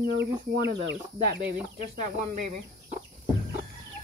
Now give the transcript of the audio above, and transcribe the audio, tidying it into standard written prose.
No, just one of those. That baby. Just that one baby.